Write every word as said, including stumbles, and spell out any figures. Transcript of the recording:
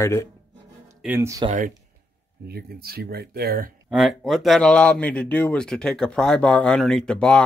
It inside, as you can see right there. All right, what that allowed me to do was to take a pry bar underneath the box.